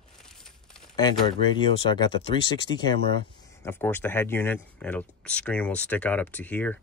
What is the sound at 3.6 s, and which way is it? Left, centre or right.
Speech, centre.